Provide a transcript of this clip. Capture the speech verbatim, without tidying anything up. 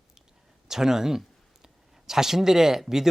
저는 자신들의 믿음